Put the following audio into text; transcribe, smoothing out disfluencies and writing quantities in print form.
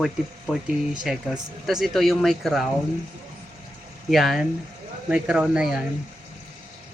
40 shekels. Tapos ito yung may crown. Yan. May crown na yan.